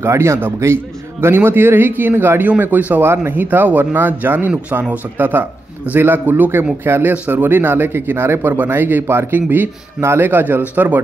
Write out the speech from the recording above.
गाड़ियां दब गई। गनीमत ये रही कि इन गाड़ियों में कोई सवार नहीं था, वरना जानी नुकसान हो सकता था। जिला कुल्लू के मुख्यालय सरवरी नाले के किनारे पर बनाई गई पार्किंग भी नाले का जलस्तर।